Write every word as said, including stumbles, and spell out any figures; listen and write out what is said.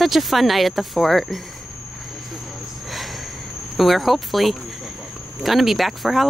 Such a fun night at the fort. And we're hopefully gonna be back for Halloween.